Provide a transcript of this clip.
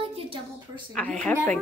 Like a double person. I have been.